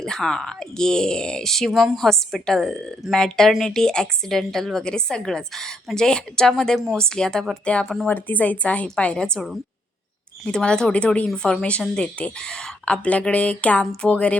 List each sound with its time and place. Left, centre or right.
0.0 s a woman's voice: centre
10.4 s speech: centre